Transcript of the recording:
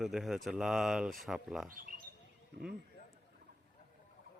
দেখা যাচ্ছে লাল শাপলা। হুম।